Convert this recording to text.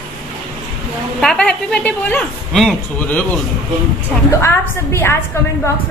पापा happy birthday बोला? सुबह बोल रहे। अच्छा, तो आप सब भी आज कमेंट बॉक्स।